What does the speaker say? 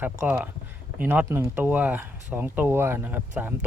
ครับก็มีน็อต1ตัว2ตัวนะครับ3